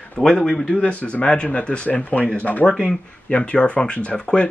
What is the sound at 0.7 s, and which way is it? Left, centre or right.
Speech, left.